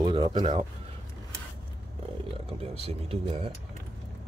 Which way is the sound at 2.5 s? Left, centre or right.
Right.